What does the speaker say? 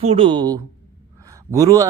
ఇప్పుడు గురువు.